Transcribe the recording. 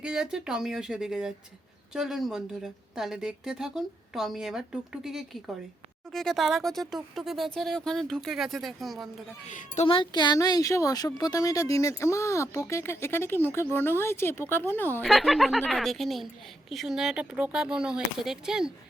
যাচ্ছে, টমিও সেদিকে যাচ্ছে। চলুন বন্ধুরা, তাহলে দেখতে থাকুন টমি এবার টুকটুকিকে কি করে। টুকটুকিকে তাড়া করছে, টুকটুকি বেচারে ওখানে ঢুকে গেছে। দেখুন বন্ধুরা, তোমার কেন এইসব অসভ্যতামিটা দিনে মা পোকে এখানে কি মুখে ব্রণ হয়েছে? পোকা বনো। দেখুন বন্ধুরা, দেখে নিন কি সুন্দর একটা পোকা বনো হয়েছে, দেখছেন?